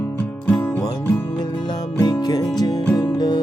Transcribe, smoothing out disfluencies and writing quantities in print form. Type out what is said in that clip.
วันเวลาไม่เคยจะลืมเล